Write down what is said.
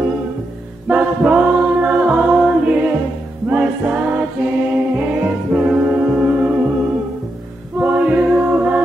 But from now on, my searching is through. For you.